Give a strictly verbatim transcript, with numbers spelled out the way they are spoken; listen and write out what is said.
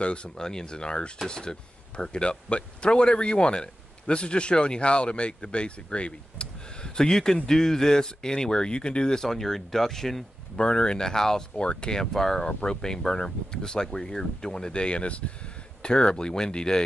Throw some onions in ours just to perk it up, but throw whatever you want in it. This is just showing you how to make the basic gravy. So you can do this anywhere. You can do this on your induction burner in the house or a campfire or a propane burner, just like we're here doing today in this terribly windy day.